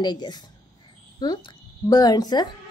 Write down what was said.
Bandages, burns.